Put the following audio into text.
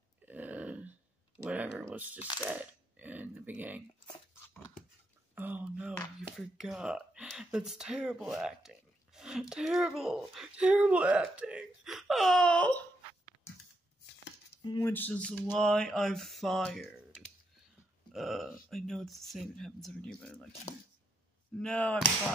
Whatever was just said in the beginning. Oh no, you forgot. That's terrible acting. Terrible, terrible acting. Oh! Which is why I fired. I know it's the same, it happens every day, but I like to hear. No, I'm fine.